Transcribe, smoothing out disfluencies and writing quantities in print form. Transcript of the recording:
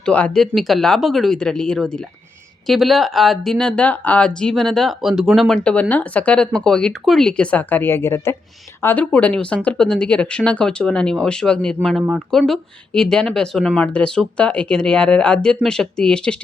ಆಧ್ಯಾತ್ಮಿಕ ಲಾಭಗಳು ಇದರಲ್ಲಿ ಇರೋದಿಲ್ಲ. ಕೇವಲ ಆ ದಿನದ ಆ ಜೀವನದ ಒಂದು ಗುಣಮಟ್ಟವನ್ನು ಸಕಾರಾತ್ಮಕವಾಗಿ ಇಟ್ಕೊಳ್ಳಿಕ್ಕೆ ಸಹಕಾರಿಯಾಗಿರುತ್ತೆ. ಆದರೂ ಕೂಡ ನೀವು ಸಂಕಲ್ಪದೊಂದಿಗೆ ರಕ್ಷಣಾ ಕವಚವನ್ನು ನೀವು ಅವಶ್ಯವಾಗಿ ನಿರ್ಮಾಣ ಮಾಡಿಕೊಂಡು ಈ ಧ್ಯಾನಾಭ್ಯಾಸವನ್ನು ಮಾಡಿದ್ರೆ ಸೂಕ್ತ. ಏಕೆಂದರೆ ಯಾರ್ಯಾರ ಆಧ್ಯಾತ್ಮ ಶಕ್ತಿ ಎಷ್ಟೆಷ್ಟು.